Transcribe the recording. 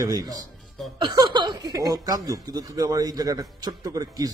হয়ে গেছে। ও কান্দুক, কিন্তু তুমি আমার এই জায়গাটা ছোট্ট করে কিস।